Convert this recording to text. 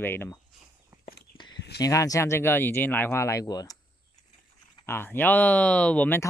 的嘛。你看，像这个已经来花来果了啊，然后我们套。